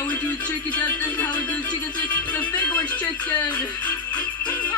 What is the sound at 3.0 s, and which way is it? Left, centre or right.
Speech, left.